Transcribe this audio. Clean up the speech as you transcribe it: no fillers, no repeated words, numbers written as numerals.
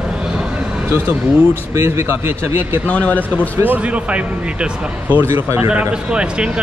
दोस्तों boot space भी काफ़ी अच्छा भी है। कितना होने वाला है इसका boot space? 405 litres का। 405 लीटर का। अगर आप इसको एक्सटेंड।